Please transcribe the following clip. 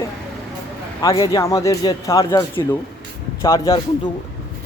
আগে যে আমাদের যে চার্জার ছিল, চার্জার কিন্তু।